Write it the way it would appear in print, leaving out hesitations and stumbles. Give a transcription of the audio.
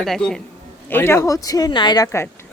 দেখেন, এটা হচ্ছে নায়রা কাট।